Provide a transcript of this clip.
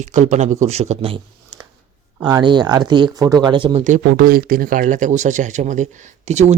कल्पना बी करू शकत नाही. आणि आरती एक फोटो काढायचं म्हणते, फोटो एक तिने काढला त्या उसाच्या ह्याच्यामध्ये. तिची.